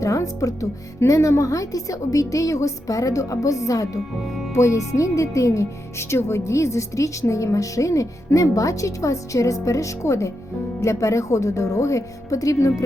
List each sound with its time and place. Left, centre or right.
0.0 s speech: left